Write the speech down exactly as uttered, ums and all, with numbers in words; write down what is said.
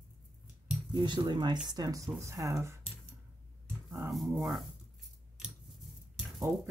Usually my stencils have uh, more open.